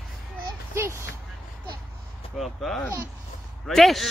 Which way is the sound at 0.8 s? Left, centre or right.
Right.